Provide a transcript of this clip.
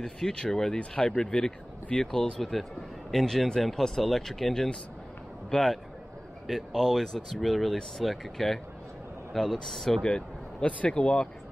The future where these hybrid vehicles with the engines and plus the electric engines, but it always looks really, really slick, okay? That looks so good. Let's take a walk.